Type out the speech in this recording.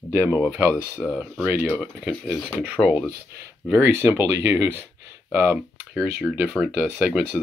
Demo of how this radio is controlled. It's very simple to use. Here's your different segments of